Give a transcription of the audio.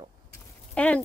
And